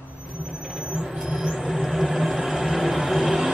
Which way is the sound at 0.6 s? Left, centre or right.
Centre.